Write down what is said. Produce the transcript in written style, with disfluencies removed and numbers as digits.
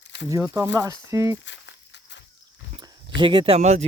যেহেতু আমরা আসছি, সেক্ষেত্রে আমরা।